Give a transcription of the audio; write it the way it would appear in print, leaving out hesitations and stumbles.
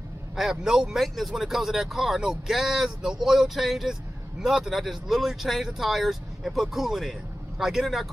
I have no maintenance when it comes to that car. No gas, no oil changes, nothing. I just literally change the tires and put coolant in. I get in that